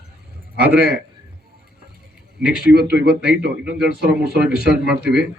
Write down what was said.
ಆದರೆ ನೆಕ್ಸ್ಟ್ ಇವತ್ತು ನೈಟು ಇನ್ನೊಂದು 2000 3000 ಡಿಸ್ಚಾರ್ಜ್ ಮಾಡ್ತೀವಿ.